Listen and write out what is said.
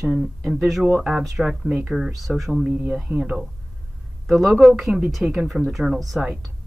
And Visual Abstract Maker social media handle. The logo can be taken from the journal site.